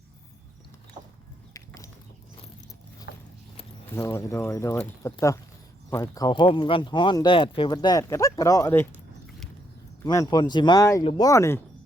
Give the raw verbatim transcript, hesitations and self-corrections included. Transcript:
โดยโดยโดยปะตะ ปล่อยเขาห่มกันฮ้อนแดดคือว่าแดดกระดักกระเดาะดิ แม่นฝนสิมาอีกหรือบ่นี่?